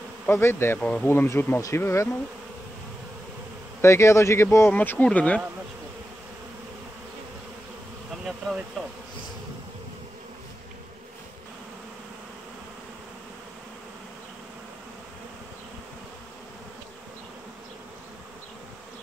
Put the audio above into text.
Po vetë dhe, po hullëm gjutë malshive vetë më. Te e ke ato që i ke bo më të shkurtër, ne? Më të shkurtër. Kam një 30 copë.